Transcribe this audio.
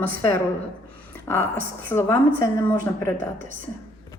Атмосферу, а словами це не можна передати все.